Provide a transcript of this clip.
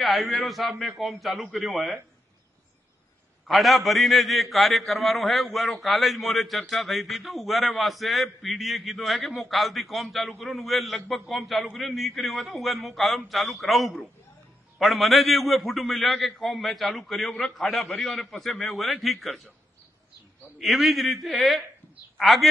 Highway row સાહેબ મેં કોમ ચાલુ કર્યું હે, ખાડા ભરીને જે કાર્ય કરવાનો હે ઉવારો કાલે જ મોરે ચર્ચા થઈ હતી, તો ઉવારે વાસે પીડીએ કીધું હે કે હું કાલથી કોમ ચાલુ કરું ને ઉએ લગભગ કોમ ચાલુ કર્યું, નહીં કર્યું હોય તો ઉવે હું કામ ચાલુ કરાવું પરું. પણ મને જે ઉએ ફૂટું મિલ્યા કે કોમ મેં ચાલુ કર્યો પરો, ખાડા ભરી અને પછી મેં ઉવાને ઠીક કરશો. એવી જ રીતે આગે.